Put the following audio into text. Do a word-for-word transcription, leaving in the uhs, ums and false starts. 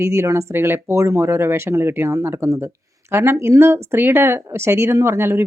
രീതിയിലാണ് സ്ത്രീകൾ എപ്പോഴും ഓരോരോ വേഷങ്ങൾ കെട്ടി നടക്കുന്നത്. കാരണം ഇന്ന് സ്ത്രീയുടെ ശരീരം എന്ന് പറഞ്ഞാൽ ഒരു.